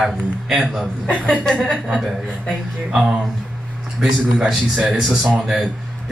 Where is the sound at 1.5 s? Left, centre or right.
Left.